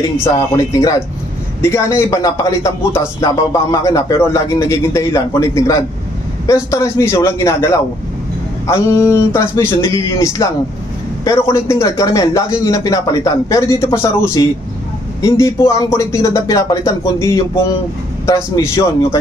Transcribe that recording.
Sa connecting rod. Di kaya na iba, napakaliit ang butas, nababa ang makina, pero ang laging nagiging dahilan, connecting rod. Pero sa transmission, walang ginagalaw. Ang transmission, nililinis lang. Pero connecting rod, karamihan, laging yun ang pinapalitan. Pero dito pa sa Rusi, hindi po ang connecting rod ang pinapalitan, kundi yung pong transmission, yung